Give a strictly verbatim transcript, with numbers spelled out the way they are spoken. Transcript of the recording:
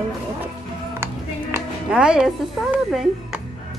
Ay, este está bem.